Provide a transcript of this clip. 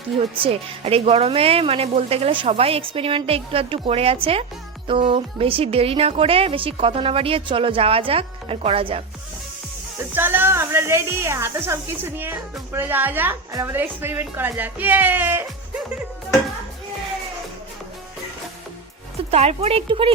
কি হচ্ছে। আর এই গরমে মানে বলতে গেলে সবাই এক্সপেরিমেন্টটা একটু একটু করে আছে। তো বেশি দেরি না করে, বেশি কথা না বাড়িয়ে চলো যাওয়া যাক আর করা যাক। তো চলো আমরা রেডি, হাতে সব কিছু নিয়ে উপরে যাওয়া যাক আর আমাদের এক্সপেরিমেন্ট করা যাক। ইয়ে! তো তারপরে একটুখানি।